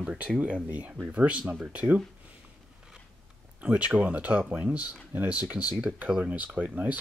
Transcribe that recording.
Number 2 and the reverse number 2, which go on the top wings. And as you can see, the coloring is quite nice.